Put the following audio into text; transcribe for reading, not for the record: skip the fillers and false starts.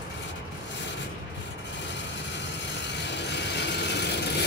(no speech)